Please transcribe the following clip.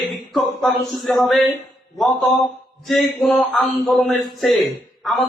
বিক্ষোভ কর্মসূচি হবে গত যে কোনো আন্দোলনের চেয়ে। আমাদের।